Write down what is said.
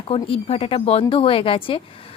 এখন ইটভাটাটা বন্ধ হয়ে গেছে।